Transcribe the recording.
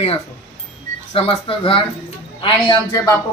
असो, समस्त जण आणि आमचे बापू.